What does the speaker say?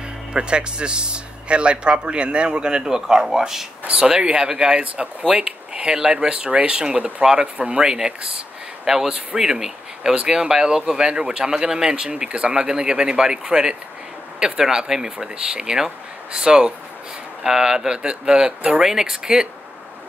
Protects this headlight properly, and then we're gonna do a car wash. So there you have it, guys, a quick headlight restoration with a product from Rain-X that was free to me. It was given by a local vendor, which I'm not gonna mention because I'm not gonna give anybody credit if they're not paying me for this shit, you know? So the Rain-X kit